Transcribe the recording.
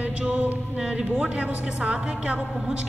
जो रिबोट है वो उसके साथ है, क्या वो पहुंच।